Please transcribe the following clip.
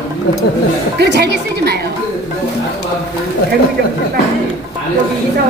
그래 잘게 쓸지 마요. 여기 이사.